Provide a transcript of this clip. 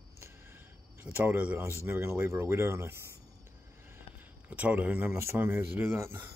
I told her that I was never going to leave her a widow, and I told her I didn't have enough time here to do that.